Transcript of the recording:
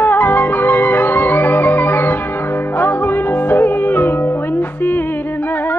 ونسي.